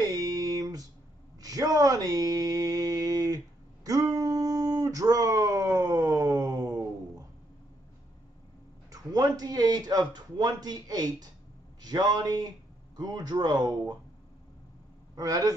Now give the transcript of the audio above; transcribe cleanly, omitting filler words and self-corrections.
Flames, Johnny Gaudreau. 28 of 28, Johnny Gaudreau. Remember, that is